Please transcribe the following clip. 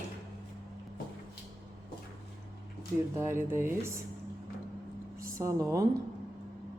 Bir dairedeyiz. Salon.